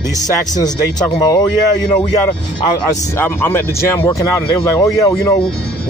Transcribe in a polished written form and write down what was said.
These Saxons, they talking about, oh yeah, you know, we gotta, I'm at the gym working out, and they was like, oh yeah, you know,